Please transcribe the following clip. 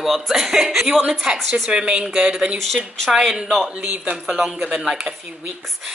Want. If you want the texture to remain good, then you should try and not leave them for longer than like a few weeks.